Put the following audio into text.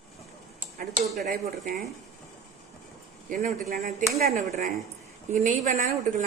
அடுத்து ஒரு கடாய் போட்டிருக்கேன். எண்ணெய் விட்டுக்கலாம். நான் தேங்காய் எண்ணெய் விடுறேன். நீங்கள் நெய் வேணாலும் விட்டுக்கலாம்.